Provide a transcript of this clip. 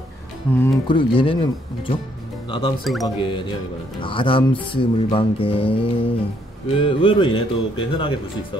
그리고 얘네는 뭐죠? 아담스 물방개네요, 이거는. 아담스 물방개. 의외로 얘네도 꽤 흔하게 볼 수 있어.